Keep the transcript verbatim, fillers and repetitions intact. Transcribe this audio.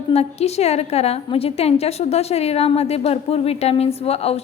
नक्की शेअर करा, म्हणजे त्यांच्यासुद्धा शरीरामध्ये भरपूर विटॅमिन्स व औषध.